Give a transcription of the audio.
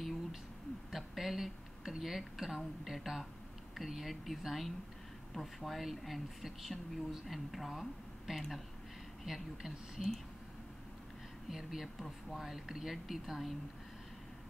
Use the palette, create ground data, create design, profile and section views, and draw panel. Here you can see, here we have profile, create design.